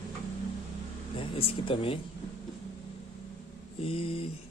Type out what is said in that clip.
Né? Esse aqui também. E